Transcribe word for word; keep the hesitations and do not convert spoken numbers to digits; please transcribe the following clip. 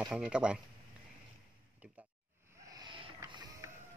Thôi nha các bạn.